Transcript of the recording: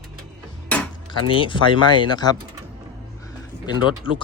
คันนี้ไฟไหม้นะครับ เป็นรถลูก